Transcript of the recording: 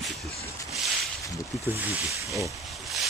Przecież. Bo tu coś widzę. O.